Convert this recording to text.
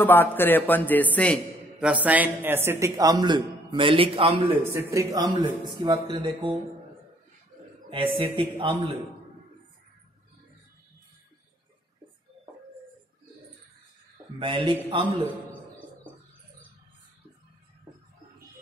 बात करें अपन जैसे रसायन एसिटिक अम्ल, मैलिक अम्ल, सिट्रिक अम्ल, इसकी बात करें देखो एसिटिक अम्ल, मैलिक अम्ल,